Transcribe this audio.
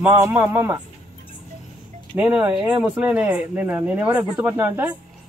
మా అమ్మ అమ్మమ్మ, నేను ఏ ముసలినే, నేను ఎవరో గుర్తుపట్టినా అంటే.